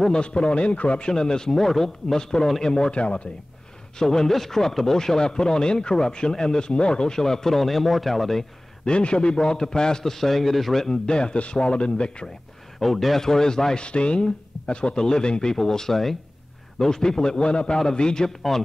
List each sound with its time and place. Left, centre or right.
0.1 s speech: centre
4.0 s speech: centre
8.8 s a man's voice: left
12.7 s speech: centre